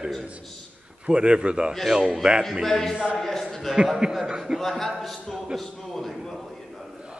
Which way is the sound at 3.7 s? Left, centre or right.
Centre.